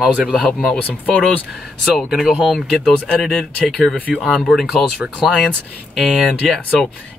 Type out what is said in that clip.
I was able to help him out with some photos. So gonna go home, get those edited, take care of a few onboarding calls for clients, and yeah, so.